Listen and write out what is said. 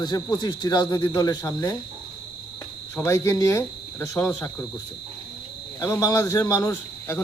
বাংলাদেশের 25টি রাজনৈতিক দলের সামনে সবাইকে নিয়ে একটা সনদ স্বাক্ষর করছে এবং বাংলাদেশের মানুষ এখন।